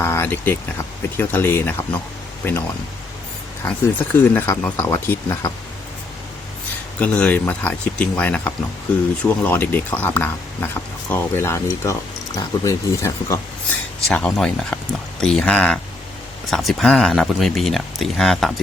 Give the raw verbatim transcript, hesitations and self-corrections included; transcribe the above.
เด็กๆนะครับ ไปเที่ยวทะเลนะครับเนาะไปนอน ค้างคืนสักคืนนะครับเนาะเสาร์อาทิตย์นะครับ ก็เลยมาถ่ายคลิปทิ้งไว้นะครับเนาะคือช่วงรอเด็กๆเขาอาบน้ำนะครับก็เวลานี้ก็นะเพื่อนๆพี่นะก็ เช้าหน่อยนะครับเนาะตีห้า สามสิบห้านะเพื่อนๆพี่เนี่ยตีห้าสามสิบ